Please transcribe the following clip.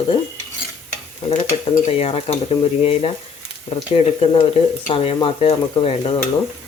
അത് വളരെ പെട്ടെന്ന് തയ്യാറാക്കാൻ പറ്റും. മുരിങ്ങയില അടർത്തിയെടുക്കുന്ന ഒരു സമയം മാത്രമേ നമുക്ക് വേണ്ടതുള്ളൂ.